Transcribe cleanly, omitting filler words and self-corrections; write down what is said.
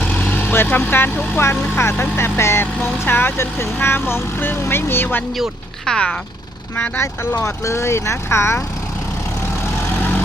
เปิดทำการทุกวันค่ะ ตั้งแต่8โมงเช้าจนถึง5โมงครึ่งไม่มีวันหยุดค่ะ มาได้ตลอดเลยนะคะ